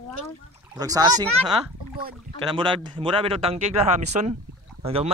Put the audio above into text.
Murag sasing ha? Ubod. Kana murag bitaw tangkig ra ha mison. Ang gamay.